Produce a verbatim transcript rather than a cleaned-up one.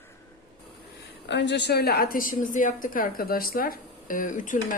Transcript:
Önce şöyle ateşimizi yaktık arkadaşlar. Ee, ütülme.